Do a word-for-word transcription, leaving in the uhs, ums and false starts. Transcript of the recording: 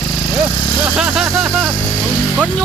คน